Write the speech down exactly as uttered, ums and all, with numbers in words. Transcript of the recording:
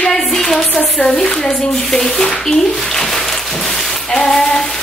Filezinho Sasami, filezinho de peito e... É...